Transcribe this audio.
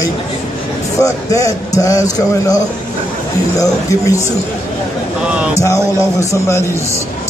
Fuck that, tires coming off. You know, give me some towel over somebody's.